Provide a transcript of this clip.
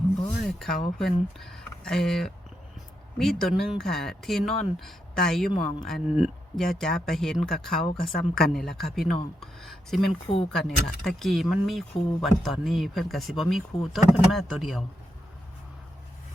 โอ้ย เขาเพิ่น มีตัวหนึ่งค่ะ ที่นอนตายอยู่หม่องอันยาจ๋าไปเห็นกับเขาก็ซ้ำกันนี่แหละค่ะพี่น้อง สิแม่นคู่กันนี่ล่ะตะกี้มันมีคู่บัดตอนนี้เพิ่นก็สิบ่มีคู่ตัวเพิ่นมาตัวเดียว